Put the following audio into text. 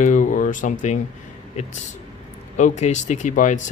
Or something. It's okay sticky by itself.